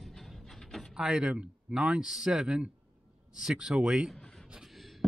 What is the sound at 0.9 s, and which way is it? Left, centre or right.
A man's voice, centre.